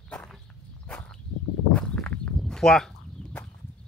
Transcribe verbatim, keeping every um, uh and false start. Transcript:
Pwa.